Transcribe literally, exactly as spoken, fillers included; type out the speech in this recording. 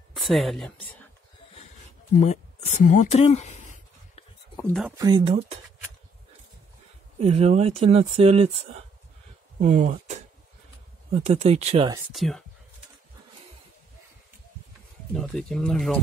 Целимся. Мы смотрим, куда придут. И желательно целиться вот, вот этой частью. Вот этим ножом.